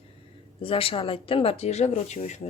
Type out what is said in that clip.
Zaszaleć, tym bardziej, że wróciłyśmy.